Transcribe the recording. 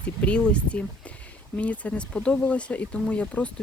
Прілості. Мені це не сподобалося, і тому я просто.